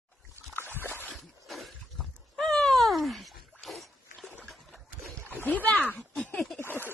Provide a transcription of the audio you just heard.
Hyvä.